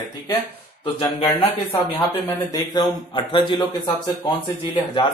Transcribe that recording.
ठीक है। तो जनगणना के हिसाब यहाँ पे मैंने देख रहा हूँ 18 जिलों के हिसाब से कौन से जिले 1000